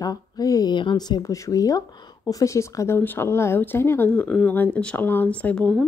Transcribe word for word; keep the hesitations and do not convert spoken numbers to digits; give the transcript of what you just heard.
غير غنصيبو شوية، وفاش يتقاداو ان شاء الله عاوتاني غن... ان شاء الله غنصيبوهم.